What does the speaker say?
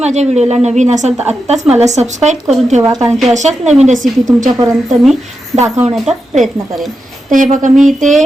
माझ्या व्हिडिओला नवीन असाल तर आत्ताच मला सबस्क्राईब करून ठेवा, कारण की अशाच नवीन रेसिपी तुमच्यापर्यंत मी दाखवण्याचा प्रयत्न करेन. तर हे बघा, मी इथे.